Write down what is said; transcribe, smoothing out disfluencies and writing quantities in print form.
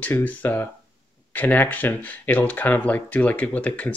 Bluetooth connection, it'll kind of like do like it with a